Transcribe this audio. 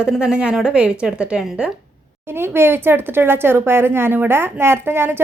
അതിന് തന്നെ ഞാനിവിടെ വേവിച്ചെടുത്തിട്ടുണ്ട്. ഇനി വേവിച്ചെടുത്തിട്ടുള്ള ചെറുപയർ ഞാനിവിടെ നേരത്തെ ഞാൻ